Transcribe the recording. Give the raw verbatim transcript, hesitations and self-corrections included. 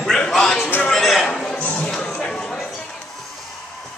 Right, moving it in.